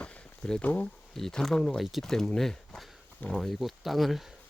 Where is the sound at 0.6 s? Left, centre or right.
Left.